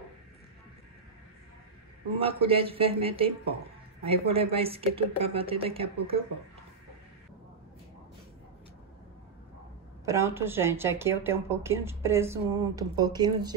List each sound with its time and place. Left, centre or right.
2.1 s speech: centre
10.0 s speech: centre